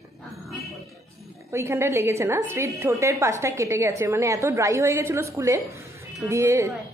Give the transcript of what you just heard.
ওইখানটা লেগেছে না, শ্রীর ঠোঁটের পাশটা কেটে গেছে, মানে এত ড্রাই হয়ে গেছিলো স্কুলে দিয়ে।